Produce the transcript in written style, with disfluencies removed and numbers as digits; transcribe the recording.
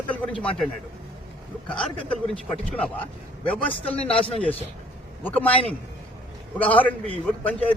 గురించి మాట్లాడినాడు. నువ్వు కార్యకర్తల గురించి పట్టించుకున్నావా? వ్యవస్థల్ని నాశనం చేశావు. ఒక మైనింగ్, ఒక R&B, ఒక పంచాయతీ.